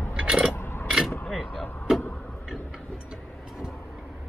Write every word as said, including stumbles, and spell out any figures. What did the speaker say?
There you go.